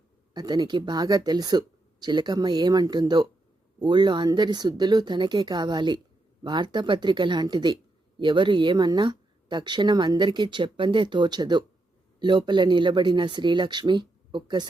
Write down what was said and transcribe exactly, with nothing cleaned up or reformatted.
అతనికి బాగా తెలుసు చిలకమ్మ ఏమంటుందో. ఊళ్ళో అందరి సుద్దులు తనకే కావాలి. వార్తాపత్రిక లాంటిది. ఎవరు ఏమన్నా తక్షణం అందరికీ చెప్పందే తోచదు. లోపల నిలబడిన శ్రీలక్ష్మి ఒక్కసారి.